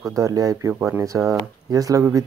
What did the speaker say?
दरले आइपिओ पर्नेछ। यस लघु।